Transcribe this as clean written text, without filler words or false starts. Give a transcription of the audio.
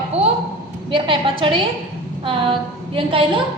పప్పు, బీరకాయ పచ్చడి, వంకాయలు.